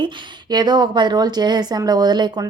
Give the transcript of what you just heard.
ఏదో ఒక 10 రోజులు చేసేసాంలో వదిలేయకుండా.